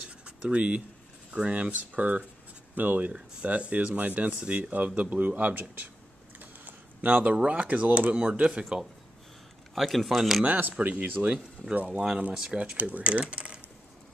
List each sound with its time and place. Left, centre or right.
0.2 s speech: right
6.4 s a sound: right
7.1 s speech: right
9.8 s speech: centre
10.4 s speech: right